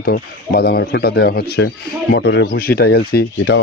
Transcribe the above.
বাদামের খোলটা দেওয়া হচ্ছে, মটরের ভুসিটা এলসি এটাও।